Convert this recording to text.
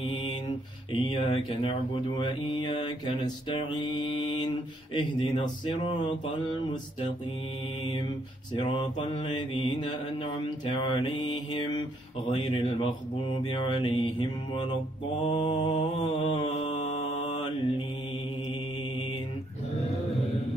إياك نعبد وإياك نستعين. اهدنا الصراط المستقيم. صراط الذين أنعمت عليهم غير المغضوب عليهم ولا الضالين.